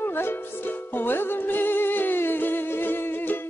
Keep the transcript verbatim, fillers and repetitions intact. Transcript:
Lips with me.